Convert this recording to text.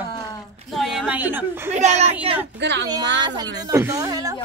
No, ya imagino. Mira la imagino. Gran mano. Salir unos dos.